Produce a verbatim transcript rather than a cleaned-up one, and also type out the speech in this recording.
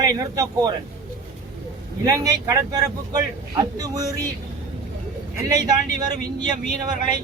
நிறுத்தக் கோரல். இலங்கை கடற்பரப்புக்குள் அத்துமீறி எல்லை தாண்டி வரும் இந்திய மீனவர்களை.